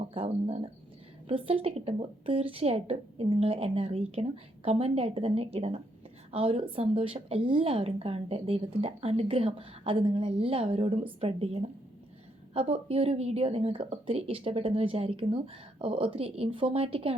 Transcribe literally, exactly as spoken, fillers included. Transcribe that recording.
നോക്കാവുന്നതാണ്. റിസൾട്ട് കിട്ടുമ്പോൾ തീർച്ചയായിട്ടും നിങ്ങൾ എന്നെ അറിയിക്കണം, കമൻറ്റായിട്ട് തന്നെ ഇടണം. ആ ഒരു സന്തോഷം എല്ലാവരും കാണട്ടെ. ദൈവത്തിന്റെ അനുഗ്രഹം അത് നിങ്ങളെല്ലാവരോടും സ്പ്രെഡ് ചെയ്യണം. അപ്പോൾ ഈ ഒരു വീഡിയോ നിങ്ങൾക്ക് ഒത്തിരി ഇഷ്ടപ്പെട്ടെന്ന് വിചാരിക്കുന്നു. ഒത്തിരി ഇൻഫോർമാറ്റിക്.